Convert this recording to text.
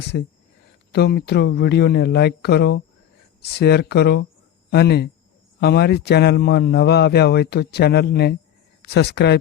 તો મિત્રો, વિડીયોને લાઈક કરો, શેર કરો અને અમારી ચેનલમાં નવા આવ્યા હોય તો ચેનલને સબસ્ક્રાઈબ.